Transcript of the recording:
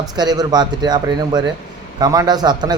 Subscriber பார்த்துட்டு அப்புறம் என்ன பாரு, கமாண்டோஸ் அத்தனை.